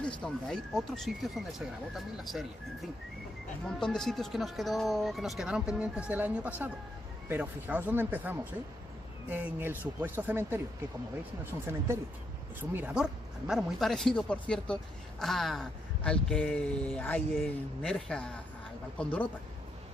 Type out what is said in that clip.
Donde hay otros sitios donde se grabó también la serie. En fin, un montón de sitios que nos quedaron pendientes del año pasado. Pero fijaos dónde empezamos, ¿eh? En el supuesto cementerio, que como veis no es un cementerio, es un mirador al mar, muy parecido, por cierto, al que hay en Nerja, al Balcón de Europa.